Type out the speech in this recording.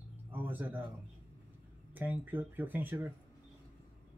Oh, is that pure cane sugar?